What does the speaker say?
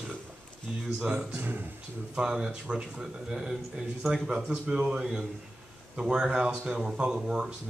You use that to finance retrofit. And if you think about this building and the warehouse down where Public Works and